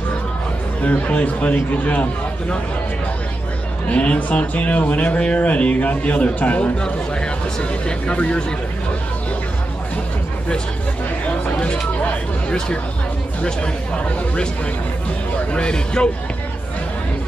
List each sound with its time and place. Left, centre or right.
0.8 s speech: left
3.9 s speech: left
7.8 s speech: left
11.6 s hubbub: left
13.4 s speech: left
15.5 s speech: left